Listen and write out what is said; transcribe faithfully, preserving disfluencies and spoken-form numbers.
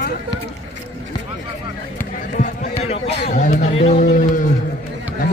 Ano number